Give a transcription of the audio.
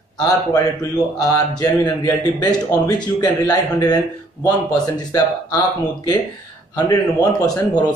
Are provided to you are genuine and reality based on which you can rely 101%, जिस पे आप आंख मूंद के 101% भरोसा।